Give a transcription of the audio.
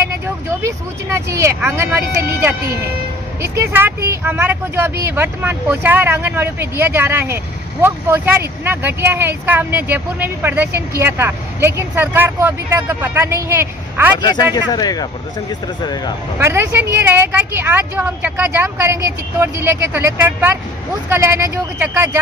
जो भी सूचना चाहिए आंगनवाड़ी से ली जाती है। इसके साथ ही हमारे को जो अभी वर्तमान पोषाहार आंगनवाड़ियों पे दिया जा रहा है वो पोषाहार इतना घटिया है, इसका हमने जयपुर में भी प्रदर्शन किया था, लेकिन सरकार को अभी तक पता नहीं है। आज प्रदर्शन कैसा रहेगा? प्रदर्शन किस तरह से रहेगा आपका? प्रदर्शन ये रहेगा कि आज जो हम चक्का जाम करेंगे चित्तौड़ जिले के कलेक्टर पर, उस जो चक्का जाम।